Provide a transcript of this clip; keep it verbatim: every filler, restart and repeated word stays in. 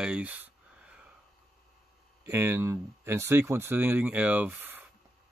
In, in sequencing of